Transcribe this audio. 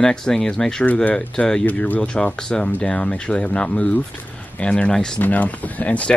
The next thing is make sure that you have your wheel chocks down. Make sure they have not moved and they're nice and